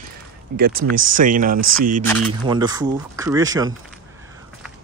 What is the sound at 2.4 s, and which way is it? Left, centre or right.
Speech, centre.